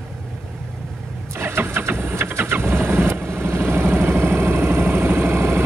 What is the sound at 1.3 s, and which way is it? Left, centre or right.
Vehicle, right.